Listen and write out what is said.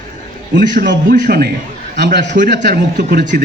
1990 সনে আমরা স্বৈরাচার মুক্ত করেছি।